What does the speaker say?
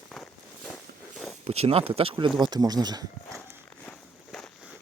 Починати теж колядувати можна вже.